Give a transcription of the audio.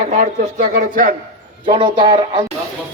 রাখার চেষ্টা করেছেন। জনতার।